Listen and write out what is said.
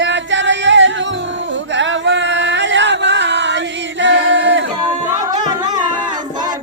चल येलू गवळ्या बाईला.